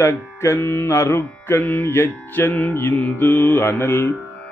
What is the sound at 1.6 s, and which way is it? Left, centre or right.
Mantra, left.